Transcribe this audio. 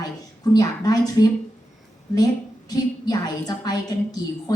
คุณอยากได้ทริป เล็กทริปใหญ่จะไปกันกี่คน